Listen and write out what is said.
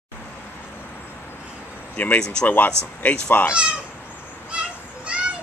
The amazing Troy Watson, 8-5.